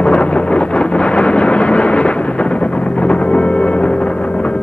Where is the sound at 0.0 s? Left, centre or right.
Left.